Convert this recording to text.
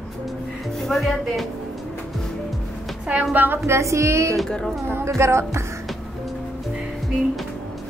Coba lihat deh. Sayang banget gak sih? Gegar otak. Gegar otak. Nih.